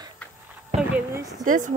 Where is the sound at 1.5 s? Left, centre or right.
Right.